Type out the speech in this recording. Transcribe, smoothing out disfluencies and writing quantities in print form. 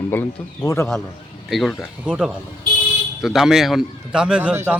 বলেন তো? গরুটা ভালো। এই গরুটা? গরুটা ভালো। তো দামে এখন? দামে।